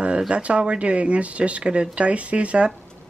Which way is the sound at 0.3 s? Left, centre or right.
Right.